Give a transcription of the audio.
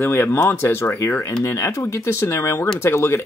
Then we have Montez right here, and then after we get this in there, man, we're going to take a look at